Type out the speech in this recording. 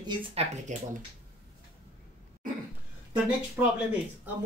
Is applicable. The next problem is a